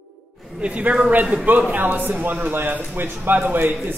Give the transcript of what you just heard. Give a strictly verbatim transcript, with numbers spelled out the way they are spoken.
If you've ever read the book Alice in Wonderland, which, by the way, is